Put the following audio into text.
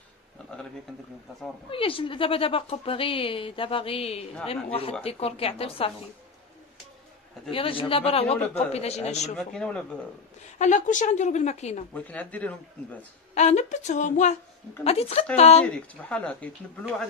الأغلبية كندير فيهم 43. هي دابا قب غير دابا غير واحد ديكور كيعطي وصافي. يا جلابه راه هو بالقب الا جينا نشوفو. بالماكينه ولا لا كلشي غنديرو بالماكينه. ولكن عاد ديري لهم التنبات. نبتهم واه غادي تغطاو direct بحال هكا يتنبلوا عاد.